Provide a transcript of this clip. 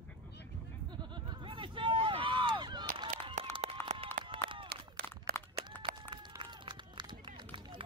Finish it!